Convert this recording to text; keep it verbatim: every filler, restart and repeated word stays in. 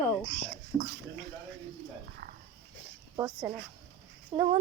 বসছে না।